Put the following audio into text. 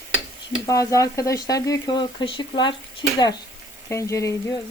Şimdi bazı arkadaşlar diyor ki o kaşıklar çizer tencereyi diyor.